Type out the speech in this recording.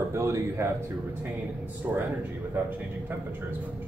Ability you have to retain and store energy without changing temperature as much.